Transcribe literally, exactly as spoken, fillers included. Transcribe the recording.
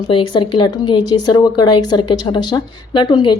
एकसारखी लाटून घ्यायची. सर्व कडा एकसारख्या छान अशा लाटून घ्यायच्या.